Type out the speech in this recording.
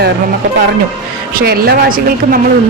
കയറണം എന്നൊക്കെ പറഞ്ഞു. പക്ഷേ എല്ലാ വാശികൾക്കും നമ്മൾ.